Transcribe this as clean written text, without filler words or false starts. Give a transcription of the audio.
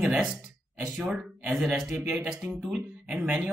RestAssured as a REST API testing tool, and many